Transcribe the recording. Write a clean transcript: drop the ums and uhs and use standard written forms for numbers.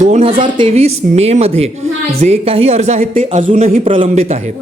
2023 मे मध्ये जे काही अर्ज आहेत ते अजूनही प्रलंबित आहेत.